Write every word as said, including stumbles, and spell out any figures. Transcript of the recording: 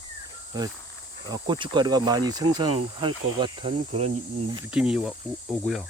어, 고춧가루가 많이 생산할 것 같은 그런 느낌이 오고요.